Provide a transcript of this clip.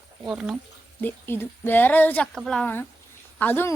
ഒരെണ്ണം. ഇത് വേറെ ഒരു ചക്കപ്ലാവാണ്. അതും.